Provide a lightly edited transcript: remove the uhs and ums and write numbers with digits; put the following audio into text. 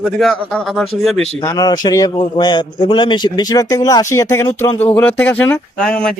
ওদিকে আনারসের ইয়ে বেশি। আনারসের ইয়ে, এগুলো বেশিরভাগ তো এগুলো আসে ইয়ে থেকে, উত্তর ওগুলোর থেকে আসে না? রাঙামাটি।